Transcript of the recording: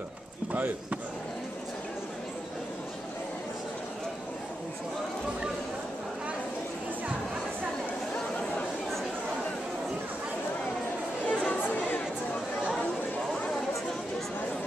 კაი.